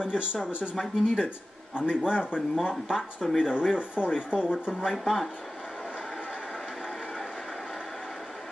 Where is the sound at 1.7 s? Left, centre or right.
Right.